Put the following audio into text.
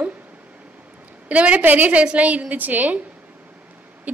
இதை விட பெரிய சைஸ்லாம் இருந்துச்சு.